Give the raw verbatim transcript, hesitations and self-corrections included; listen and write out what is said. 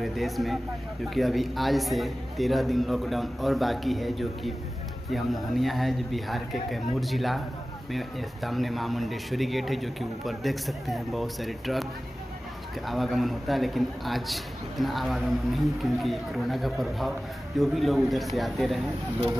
देश में, जो कि अभी आज से तेरह दिन लॉकडाउन और बाकी है। जो कि यह मोहनिया है जो बिहार के कैमूर ज़िला में। सामने माँ मुंडेश्वरी गेट है, जो कि ऊपर देख सकते हैं बहुत सारे ट्रक का आवागमन होता है, लेकिन आज इतना आवागमन नहीं क्योंकि कोरोना का प्रभाव, जो भी लोग उधर से आते रहे लोग।